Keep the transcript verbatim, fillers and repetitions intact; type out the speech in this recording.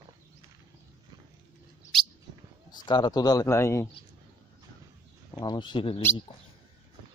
Os caras todos ali lá em... Lá no Xirilico.